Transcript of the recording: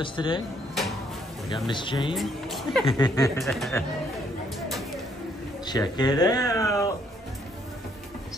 Today, we got Miss Jane. Check it out.